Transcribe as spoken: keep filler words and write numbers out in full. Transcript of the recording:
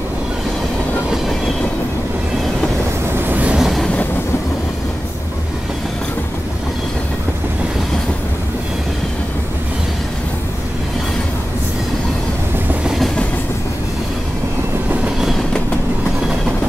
(no speech)